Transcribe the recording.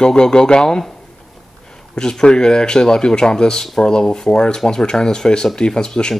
Go Go Go Golem, which is pretty good actually. A lot of people are talking about this for level 4. It's once per turn, this face-up defense position